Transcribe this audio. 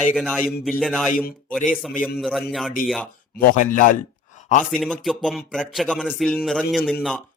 നായകനായും വില്ലനായും ഒരേ സമയം നിറഞ്ഞാടിയ മോഹൻലാൽ. ആ സിനിമയ്ക്കൊപ്പം പ്രേക്ഷക മനസ്സിൽ നിറഞ്ഞു നിന്ന